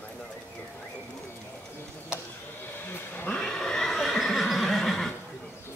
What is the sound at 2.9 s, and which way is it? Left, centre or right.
Roaring cats, left.